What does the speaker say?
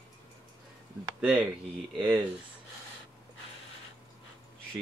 There he is. She.